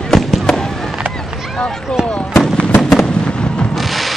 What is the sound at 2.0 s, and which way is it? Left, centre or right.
Fireworks, left.